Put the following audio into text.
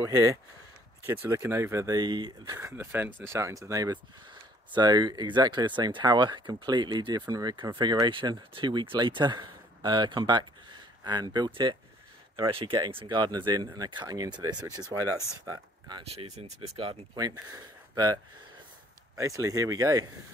Here, the kids are looking over the fence and shouting to the neighbours. So exactly the same tower, completely different configuration. 2 weeks later, come back and built it. They're actually getting some gardeners in and they're cutting into this, which is why that actually is into this garden point. But basically, here we go.